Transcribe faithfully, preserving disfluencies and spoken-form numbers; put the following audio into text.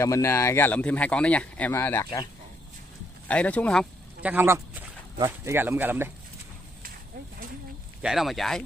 Giờ mình ra lụm thêm hai con nữa nha. Em đặt ra. Ê, nó xuống nữa không? Chắc không đâu. Rồi đi ra lụm, ra lụm đi. Chạy đâu mà chạy.